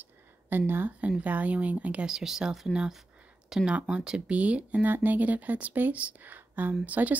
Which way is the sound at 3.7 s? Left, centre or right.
Centre.